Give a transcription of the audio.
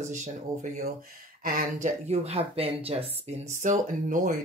Position over you, and you have been just been so annoyed.